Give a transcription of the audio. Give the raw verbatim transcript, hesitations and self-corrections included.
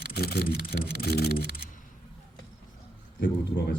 그런 점 잊지 않고 대구로 돌아갈.